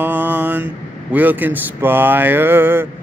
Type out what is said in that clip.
We'll conspire.